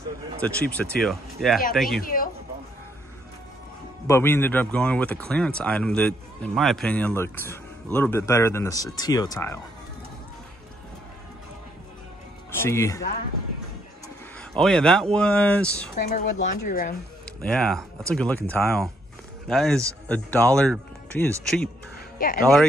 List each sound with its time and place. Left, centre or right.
0.4 s speech: centre
2.0 s speech: left
4.1 s speech: centre
12.6 s speech: centre
14.0 s a sound: centre
15.1 s speech: centre
16.0 s speech: left
17.4 s speech: centre